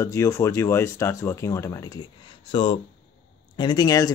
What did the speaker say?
Jio 4G voice starts working automatically. So anything else?